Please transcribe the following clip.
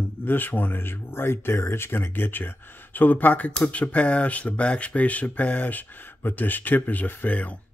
This one is right there. It's going to get you. So the pocket clip's a pass, the backspace a pass, but this tip is a fail.